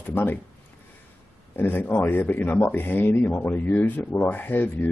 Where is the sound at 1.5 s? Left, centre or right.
Left.